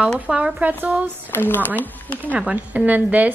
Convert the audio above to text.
Cauliflower pretzels. Oh, you want one? You can have one. And then this